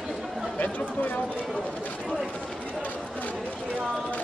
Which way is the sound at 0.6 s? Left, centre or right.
Left.